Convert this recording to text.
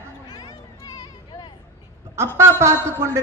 அப்பா பார்த்து கொண்டு.